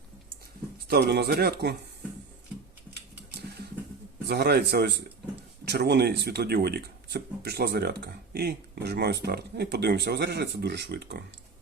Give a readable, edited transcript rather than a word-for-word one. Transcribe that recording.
Ставлю на зарядку. Загорається ось червоний світлодіодик. Це пішла зарядка. І нажимаю старт. І подивимося, заряджається дуже швидко.